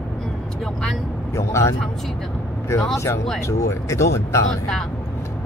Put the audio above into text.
嗯，永安，永安常去的，对，然后像竹尾，哎，都很大，都很大。